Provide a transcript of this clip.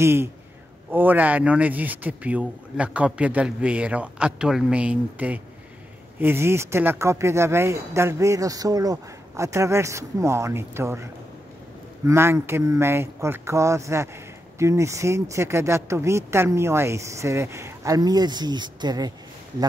Sì, ora non esiste più la coppia dal vero, attualmente. Esiste la coppia dal vero solo attraverso un monitor. Manca in me qualcosa di un'essenza che ha dato vita al mio essere, al mio esistere, la